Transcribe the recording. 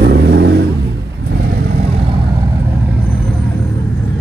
(no speech)